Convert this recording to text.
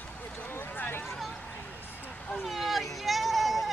Oh, yeah.